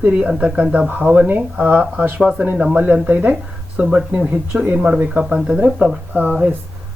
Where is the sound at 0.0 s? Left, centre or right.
Centre.